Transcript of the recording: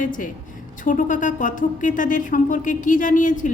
হয়েছে? ছোট কাকা কথককে তাদের সম্পর্কে কি জানিয়েছিল?